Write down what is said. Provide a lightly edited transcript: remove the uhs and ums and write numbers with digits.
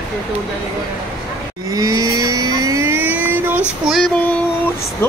Y nos fuimos.